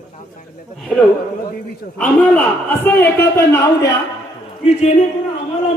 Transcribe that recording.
Hello, आम्हाला असं एखादं नाव द्या की जेणेकरून आम्हाला.